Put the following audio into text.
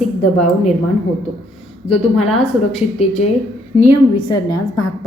दबाव निर्माण होतो, जो तुम्हाला सुरक्षिततेचे नियम विसरण्यास भाग.